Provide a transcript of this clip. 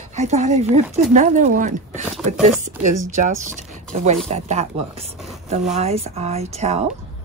I thought I ripped another one. But this is just the way that that looks. The Lies I Tell.